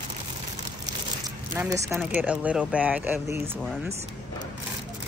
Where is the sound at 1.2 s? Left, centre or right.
Centre.